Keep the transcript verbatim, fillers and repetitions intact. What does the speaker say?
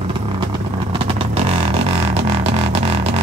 (no speech)